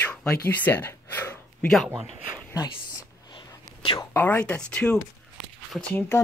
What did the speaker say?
Like you said, we got one. Nice. All right, that's two for Team Thunder.